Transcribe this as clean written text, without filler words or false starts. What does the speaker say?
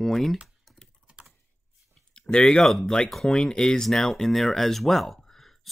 There you go. Litecoin is now in there as well.